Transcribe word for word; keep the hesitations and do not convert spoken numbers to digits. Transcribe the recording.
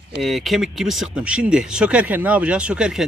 E, kemik gibi sıktım. Şimdi sökerken ne yapacağız? Sökerken